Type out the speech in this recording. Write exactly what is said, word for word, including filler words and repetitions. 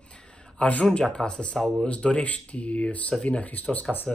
ajungi acasă sau îți dorești să vină Hristos ca să